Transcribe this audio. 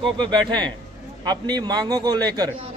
पे बैठे हैं अपनी मांगों को लेकर।